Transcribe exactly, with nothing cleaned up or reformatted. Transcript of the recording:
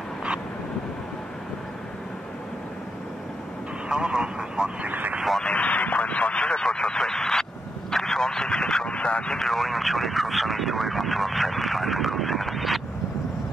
Tower Swiss one six six one in sequence on Juliet, approach three. Swiss one six six one, uh, keep rolling on Juliet, cross runway two eight one two one seven five and crossing.